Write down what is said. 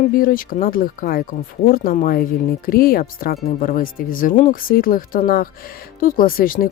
Бірочка надлегка і комфортна, має вільний крій, абстрактний барвистий візерунок в світлих тонах. Тут класичний.